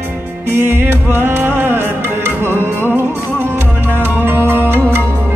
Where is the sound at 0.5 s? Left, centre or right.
Right.